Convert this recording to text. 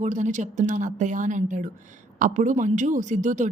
కూడదని చెప్తున్నాను అత్తయ్య అని అంటాడు. అప్పుడు మంజు సిద్ధుతో.